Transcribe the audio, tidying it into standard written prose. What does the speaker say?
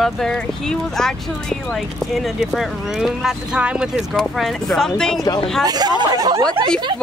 Brother, he was actually like in a different room at the time with his girlfriend. Something happened. Oh my God. What the